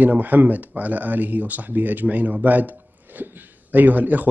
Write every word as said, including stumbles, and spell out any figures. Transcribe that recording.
محمد وعلى آله وصحبه أجمعين، وبعد. أيها الإخوة.